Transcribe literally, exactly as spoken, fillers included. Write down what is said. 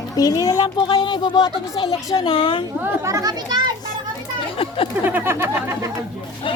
Pili na lang po kayo ng iboboto niyo sa eleksyon, ha? Oh, para kapitan! Para kapitan!